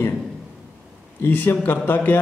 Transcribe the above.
है। ECM करता क्या?